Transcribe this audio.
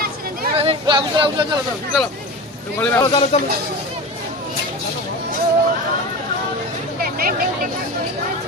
ଚାଲ।